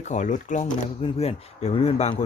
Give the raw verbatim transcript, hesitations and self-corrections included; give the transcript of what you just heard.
ขอลดกล้องนะเพื่อนๆ เดี๋ยวเพื่อนๆบางคน